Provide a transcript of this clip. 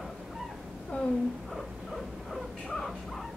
Oh.